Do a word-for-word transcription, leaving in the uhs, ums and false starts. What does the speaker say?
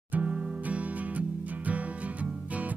(no speech)